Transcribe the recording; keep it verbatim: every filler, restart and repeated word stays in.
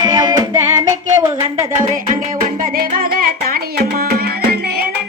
உத்தமிக்கு உகந்ததொரு அங்கே ஒன்பது வகை தானியம்மா.